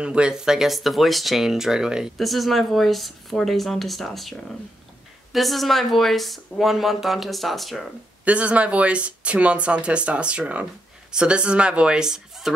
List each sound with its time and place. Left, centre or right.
0.0 s speech: centre
2.1 s speech: centre
8.3 s speech: centre